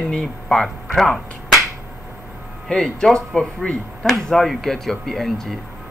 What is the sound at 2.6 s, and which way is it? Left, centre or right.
Speech, centre.